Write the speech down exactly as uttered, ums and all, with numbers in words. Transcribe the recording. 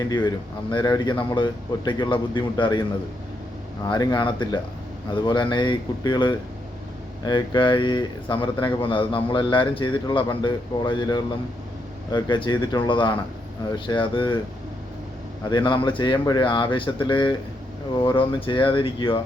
വരും. അന്നേരമായിരിക്കും നമ്മൾ ഒറ്റയ്ക്കുള്ള ബുദ്ധിമുട്ട് അറിയുന്നത്. ആരും കാണത്തില്ല. അതുപോലെ തന്നെ ഈ കുട്ടികൾ ഒക്കെ ഈ സമരത്തിനൊക്കെ പോകുന്നത്, അത് നമ്മളെല്ലാവരും ചെയ്തിട്ടുള്ള, പണ്ട് കോളേജുകളിലും ഒക്കെ ചെയ്തിട്ടുള്ളതാണ്. പക്ഷേ അത് അത് തന്നെ നമ്മൾ ചെയ്യുമ്പോൾ ആവേശത്തിൽ ഓരോന്നും ചെയ്യാതിരിക്കുക.